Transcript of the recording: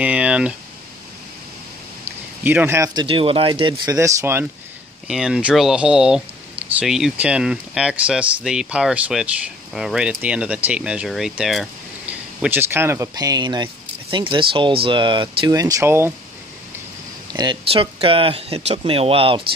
And you don't have to do what I did for this one and drill a hole, so you can access the power switch right at the end of the tape measure right there, which is kind of a pain. I think this hole's a 2-inch hole, and it took me a while.